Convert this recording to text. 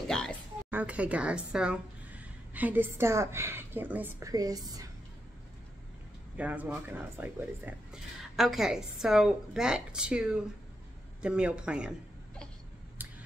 Guys. Okay, guys, so I had to stop, get Miss Pris. Guys walking, I was like, what is that? Okay, so back to the meal plan.